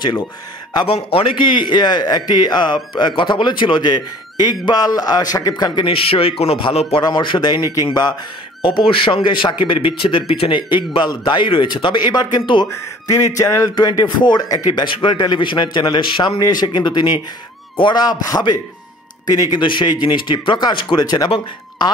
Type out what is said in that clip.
ছিল এবং অনেকেই একটি কথা বলেছিল যে ইকবাল শাকিব খানকে নিশ্চয়ই কোনো ভালো পরামর্শ দেয়নি কিংবা অপুর সঙ্গে শাকিবের বিচ্ছেদের পিছনে ইকবাল দায়ী রয়েছে। তবে এবার কিন্তু তিনি চ্যানেল 24 একটি বেসরকারি টেলিভিশনের চ্যানেলের সামনে এসে কিন্তু তিনি কড়াভাবে তিনি কিন্তু সেই জিনিসটি প্রকাশ করেছেন এবং